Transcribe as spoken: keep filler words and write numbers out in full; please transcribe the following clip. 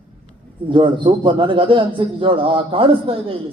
ಜೋಳ ಸೂಪರ್. ನನಗೆ ಅದೇ ಅನ್ಸಿದ್ದು ಜೋಳ ಕಾಣಿಸ್ತಾ ಇದೆ ಇಲ್ಲಿ.